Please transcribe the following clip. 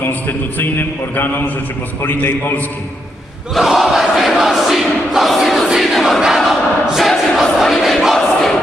Konstytucyjnym organom Rzeczypospolitej Polskiej. Dochować wierności konstytucyjnym organom Rzeczypospolitej Polskiej.